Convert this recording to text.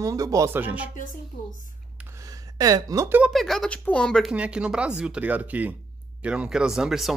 Não deu bosta, gente. É uma Pilsen Plus. É, não tem uma pegada tipo Amber que nem aqui no Brasil, tá ligado? Que, queira ou não queira, as Amber são